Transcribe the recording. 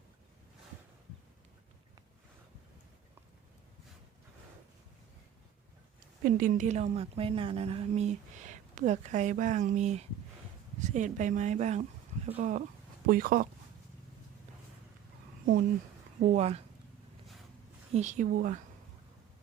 เป็นดินที่เราหมักไว้นานแล้วนะคะ มีเปลือกไข่บ้าง มี เศษใบไม้บ้าง แล้วก็ปุ๋ยคอก มูลวัว มีขี้วัว